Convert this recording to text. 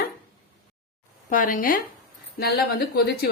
பாருங்க, நல்லா வந்து கொதிச்சு.